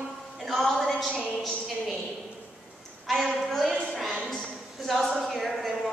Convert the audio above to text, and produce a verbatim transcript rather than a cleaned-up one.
And all that it changed in me. I have a brilliant friend who's also here, but I won't.